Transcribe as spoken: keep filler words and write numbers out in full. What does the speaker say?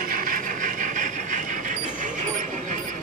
(no speech)